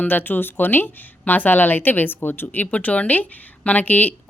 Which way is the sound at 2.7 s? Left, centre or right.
Left.